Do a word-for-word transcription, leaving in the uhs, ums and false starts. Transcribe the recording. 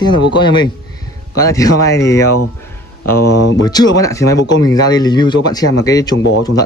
Xin chào bố con nhà mình. Có lẽ thì hôm nay thì uh, uh, buổi trưa các bạn ạ, thì hôm nay bố con mình ra đây review cho các bạn xem là cái chuồng bò chuồng lợn.